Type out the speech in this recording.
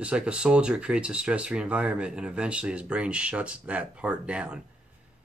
Just like a soldier creates a stress-free environment and eventually his brain shuts that part down.